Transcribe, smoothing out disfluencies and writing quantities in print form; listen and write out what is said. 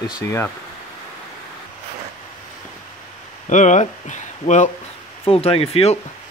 This thing up. Alright, well, full tank of fuel.